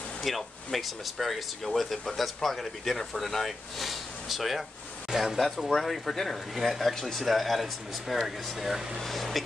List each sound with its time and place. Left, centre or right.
0.2 s speech: centre
5.8 s speech: centre